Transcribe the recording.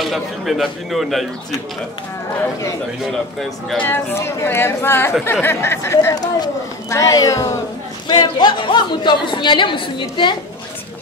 Na filme na bino na YouTube. Na bino na Prince Ngangu. Merci vraiment. Bayo. Mais oyo moto ya mosuni alie mosuni te.